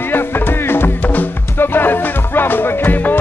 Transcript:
Yes, indeed. So glad to see the brothers. I came all